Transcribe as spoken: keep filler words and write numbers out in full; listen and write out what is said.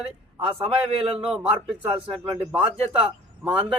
ఆ సమయ వేళలను మార్పించాల్సినటువంటి బాధ్యత మా అందరి.